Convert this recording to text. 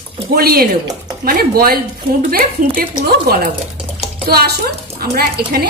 গলিয়ে নেব, মানে বয়েল ফুটবে, ফুটে পুরো গলাবো। তো আসুন আমরা এখানে।